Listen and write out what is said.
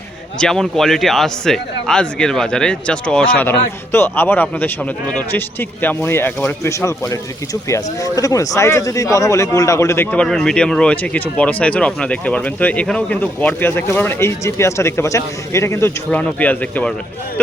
যেমন কোয়ালিটি আসছে আজকের বাজারে, জাস্ট অসাধারণ। তো আবার আপনাদের সামনে তুলে ধরছি ঠিক তেমনই একেবারে স্পেশাল কোয়ালিটির কিছু পেঁয়াজ। তো দেখুন, সাইজে যদি কথা বলে, গোলটা গোল্ডে দেখতে পারবেন, মিডিয়াম রয়েছে, কিছু বড় সাইজেরও আপনারা দেখতে পারবেন। তো এখানেও কিন্তু গড় পেঁয়াজ দেখতে পারবেন। এই যে পেঁয়াজটা দেখতে পাচ্ছেন, এটা কিন্তু ঝোলানো পেঁয়াজ দেখতে পারবেন। তো।